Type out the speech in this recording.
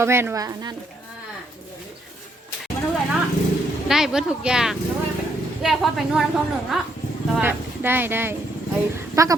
บ่แม่นว่าอันนั้น มันเอื้อยเนาะ ได้เบิดทุกอย่าง เอื้อยพอเป็นนวดน้ำทองหนึ่งเนาะแต่ว่า ได้ได้ ปลากระ